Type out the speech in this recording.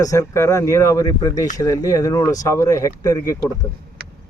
ಸರ್ಕಾರ ನೀರಾವರಿ ಪ್ರದೇಶದಲ್ಲಿ 17,000 ಹೆಕ್ಟರ್ಗೆ ಕೊಡ್ತದೆ.